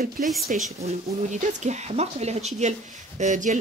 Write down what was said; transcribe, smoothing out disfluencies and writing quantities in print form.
البلاي ستيشن، والوليدات كيحماقوا على هادشي ديال.